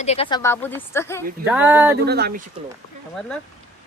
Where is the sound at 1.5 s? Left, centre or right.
Centre.